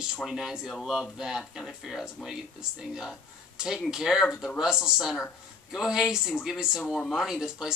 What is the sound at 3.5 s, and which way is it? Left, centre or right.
Speech, centre.